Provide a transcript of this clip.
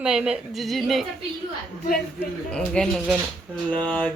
नाही नाही, जिजी नाही. गणू गणू.